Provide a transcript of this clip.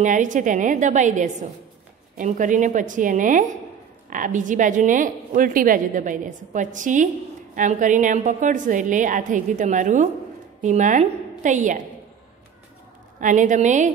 કિનારી છે તેને દબાઈ દેશો એમ કરીને, પછી એને આ બીજી બાજુને ઉલટી બાજુ દબાઈ દેશો. પછી આમ કરીને આમ પકડશો એટલે આ થઈ ગયું તમારું વિમાન તૈયાર. આને તમે